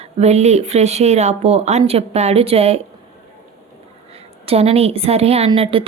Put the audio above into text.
వెళ్ళి ఫ్రెష్ అయ్యి రాపో అని చెప్పాడు జై. జనని సరే అన్నట్టు.